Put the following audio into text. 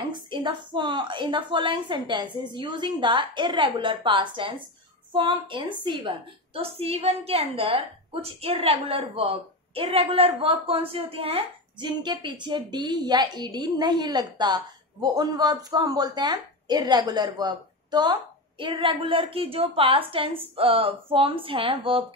In the following sentences using the irregular past tense form in C1। तो C1 के अंदर कुछ irregular verb कौन सी होती हैं? जिनके पीछे D या ED नहीं लगता, वो उन वर्ब्स को हम बोलते हैं इरेगुलर वर्ब। तो इरेगुलर की जो past tense forms हैं वर्ब।